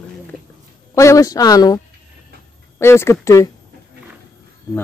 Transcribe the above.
Kaya wis anu. Kaya wis gede.